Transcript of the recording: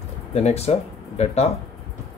The next data.